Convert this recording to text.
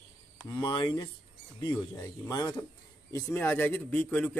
Minus B हो जाएगी, minus मतलब इसमें आ जाएगी तो बी की वैल्यू क्या।